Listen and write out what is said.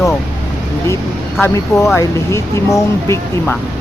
Hindi kami po ay lehitimong biktima.